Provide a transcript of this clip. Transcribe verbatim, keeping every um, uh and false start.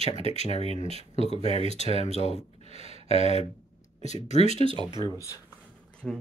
Check my dictionary and look at various terms of, uh, is it Brewsters or Brewers?